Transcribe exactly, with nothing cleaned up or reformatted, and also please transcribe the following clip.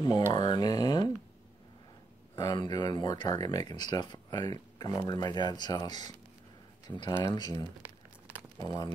Morning. I'm doing more target making stuff. I come over to my dad's house sometimes, and while I'm